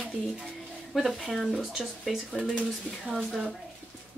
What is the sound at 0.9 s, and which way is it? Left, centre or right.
Speech, centre.